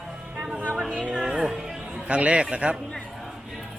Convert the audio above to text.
โอ้ ครั้งแรกนะครับ